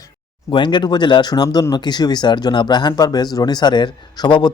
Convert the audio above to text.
গোয়াইনঘাট উপজেলার সুনামধন্য কৃষি অফিসার জনাব রায়হান পারভেজ রনি স্যারের সভাপতি।